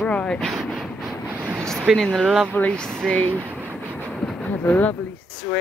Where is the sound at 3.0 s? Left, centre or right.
Centre.